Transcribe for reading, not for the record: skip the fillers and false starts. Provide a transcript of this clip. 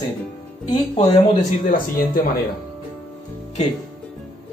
Serie. Y podemos decir de la siguiente manera que